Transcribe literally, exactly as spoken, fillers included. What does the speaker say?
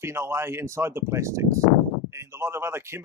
A inside the plastics and a lot of other chemicals.